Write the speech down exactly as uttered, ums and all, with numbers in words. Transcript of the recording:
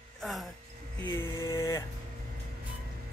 Uh, yeah.